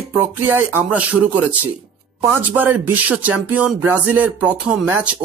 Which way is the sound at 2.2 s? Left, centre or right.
Centre.